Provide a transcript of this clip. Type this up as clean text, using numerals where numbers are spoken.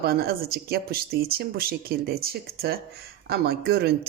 Bana azıcık yapıştığı için bu şekilde çıktı. Ama görüntü